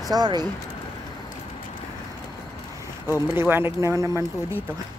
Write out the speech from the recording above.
Sorry. Oh, maliwanag na naman po dito.